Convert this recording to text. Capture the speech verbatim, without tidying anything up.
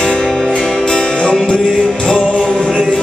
El hombre pobre.